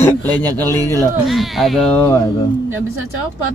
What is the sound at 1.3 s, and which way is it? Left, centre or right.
Speech, centre.